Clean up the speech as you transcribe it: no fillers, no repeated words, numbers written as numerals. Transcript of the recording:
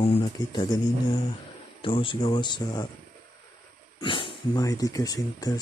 Nakita ganina doon sa gawas sa My Daycare Center.